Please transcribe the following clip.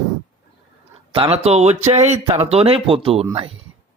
తనతో వచ్చాయి, తనతోనే పోతూ ఉన్నాయి.